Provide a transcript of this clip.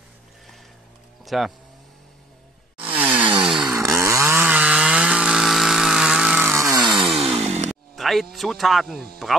Tja. Drei Zutaten.